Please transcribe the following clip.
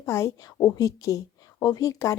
পায় অভিককে। অভিক গাড়ি।